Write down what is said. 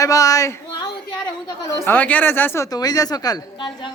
By. હું આવું ત્યારે, હું તો કાલ હવે ક્યારે જાશો? તો વહી જશો કાલ? કાલ.